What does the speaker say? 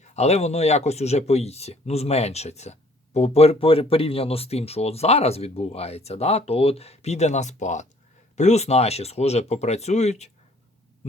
Але воно якось уже по easy, ну, зменшиться. Порівняно з тим, що от зараз відбувається, да, то от піде на спад. Плюс наші, схоже, попрацюють.